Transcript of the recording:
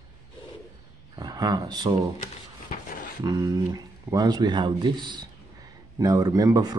So once we have this, now remember.